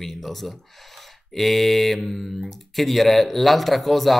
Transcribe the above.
Windows. E che dire, l'altra cosa.